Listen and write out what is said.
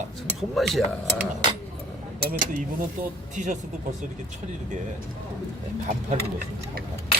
참 손맛이야. 그다음에 또 이분은 또 티셔츠도 벌써 이렇게 철이 이렇게 반팔을 입었어요. 반팔.